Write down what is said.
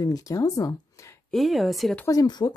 2015. Et c'est la troisième fois.